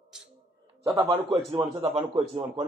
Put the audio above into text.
Shatafa no kɔ akyiri ma me, shatafa no kɔ akyiri ma me. Kɔ.